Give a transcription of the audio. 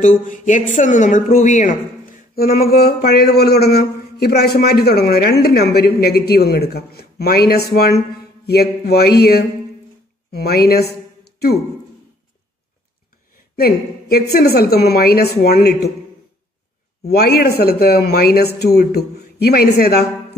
To x എന്ന് നമ്മൾ prove ചെയ്യണം. അപ്പോൾ നമുക്ക് പഴയതുപോലെ തുടങ്ങാം. ഈ പ്രാവശ്യം മാറ്റി തുടങ്ങണം. രണ്ട് നമ്പരും നെഗറ്റീവ് അങ്ങ് എടുക്കാം. -1 y -2. Then എക്സിന്റെ സ്ഥലത്ത് നമ്മൾ -1 ഇട്ടു, വൈയുടെ സ്ഥലത്ത് -2 ഇട്ടു. ഈ മൈനസ് ഏതാ?